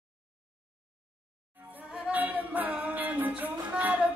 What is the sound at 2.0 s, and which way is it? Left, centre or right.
Music, right.